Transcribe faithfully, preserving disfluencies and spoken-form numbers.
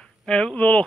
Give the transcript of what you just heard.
A little.